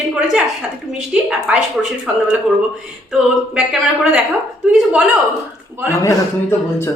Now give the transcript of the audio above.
করেছে, আর সাথে একটু মিষ্টি আর পায়েস করেছে, সন্ধ্যাবেলা করবো। তো ব্যাক ক্যামেরা করে দেখাও, তুমি কিছু বলো বলো। তুমি তো বলছো।